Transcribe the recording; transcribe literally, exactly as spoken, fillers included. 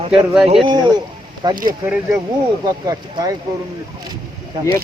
कर्ज आहे घेतलेलं. का लेकरं जगू का का- काय करू मी? एक.